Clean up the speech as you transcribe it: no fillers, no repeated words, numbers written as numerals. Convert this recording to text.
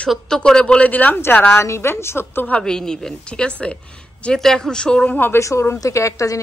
সত্য করে বলে দিলাম, যারা নিবেন সত্যভাবেই নিবেন, ঠিক আছে? যেহেতু এখন শোরুম হবে, শোরুম থেকে একটা জিনিস।